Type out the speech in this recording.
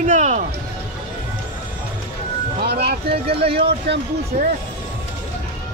ना। हाँ, राते गेलै हो टेम्पू से।